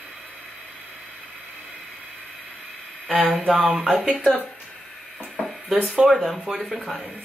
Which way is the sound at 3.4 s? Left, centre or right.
Right.